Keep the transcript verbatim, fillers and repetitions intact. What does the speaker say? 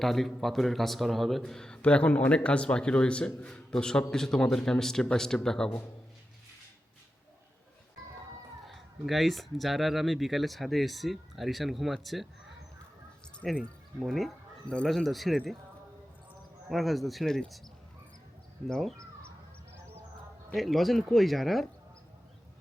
টালি পাথরের কাজ করা হবে। তো এখন অনেক কাজ বাকি রয়েছে, তো সব কিছু তোমাদেরকে আমি step by step দেখাবো। গাইস, যারা আর আমি বিকালে ছাদে এসেছি আর ঈশান ঘুমাচ্ছে। এনি মনি দাও, লজেন দাও, ছিঁড়ে দি, আমার কাছে দাও, ছিঁড়ে দিচ্ছি, দাও। এ লজেন কই যারার?